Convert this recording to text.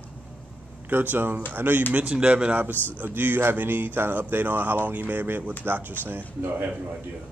Coach, I know you mentioned Devin. Do you have any kind of update on how long he may have been, what the doctor's saying? No, I have no idea.